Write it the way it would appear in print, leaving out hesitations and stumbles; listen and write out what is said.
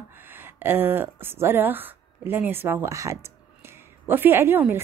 صرخ لن يسمعه أحد. وفي اليوم.